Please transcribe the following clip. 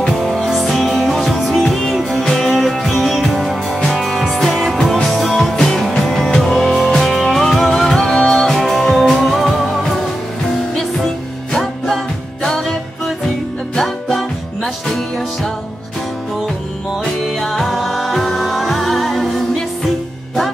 Si aujourd'hui elle prie, c'est pour sauter plus haut. Merci papa, t'aurais pas dû, papa, m'acheter un char pour Montréal. Merci papa.